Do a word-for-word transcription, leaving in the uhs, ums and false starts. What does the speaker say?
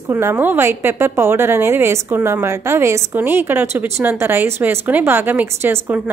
వేసుకున్నాము. White pepper powder అనేది వేసుకున్నామట. వేసుకుని ఇక్కడ చూపించినంత రైస్ వేసుకుని బాగా మిక్స్ చేసుకుంటున్నాం.